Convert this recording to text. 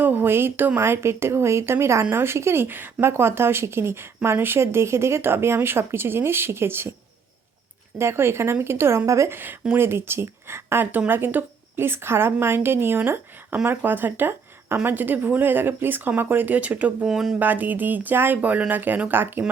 হয়েই তো, মায়ের পেট থেকে হয়েই তো আমি রান্নাও শিখিনি বা কথাও শিখিনি। মানুষের দেখে দেখে তবে আমি সব কিছু জিনিস শিখেছি। দেখো, এখানে আমি কিন্তু ওরমভাবে মুড়ে দিচ্ছি। আর তোমরা কিন্তু প্লিজ খারাপ মাইন্ডে নিও না আমার কথাটা। আমার যদি ভুল হয়ে থাকে প্লিজ ক্ষমা করে দিও, ছোটো বোন বা দিদি যাই বলো না কেন, কাকিমা।